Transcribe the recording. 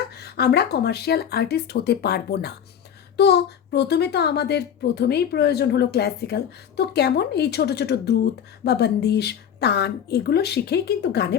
আমরা commercial artist হতে পারবো না। তো প্রথমে তো আমাদের প্রথমেই প্রয়োজন হলো ক্লাসিক্যাল। তো কেমন এই ছোট ছোট দ্রুত বা বন্দিশ, তান এগুলো শিখেই কিন্তু গানে।